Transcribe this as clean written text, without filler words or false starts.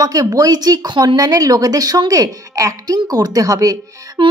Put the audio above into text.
আমাকে বইচি খন্নানের লোকেদের সঙ্গে অ্যাক্টিং করতে হবে।